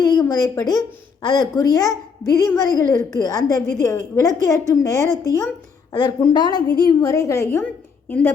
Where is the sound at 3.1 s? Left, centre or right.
Centre.